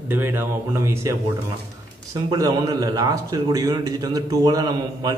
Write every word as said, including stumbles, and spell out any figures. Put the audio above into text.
Divide ஆகும் அப்படின்னு நம்ம ஈஸியாக போட்டுடலாம். சிம்பிள் தான், ஒன்றும் இல்லை. லாஸ்ட் இருக்கக்கூடிய யூனிட் டிஜிட் வந்து டூவால் நம்ம.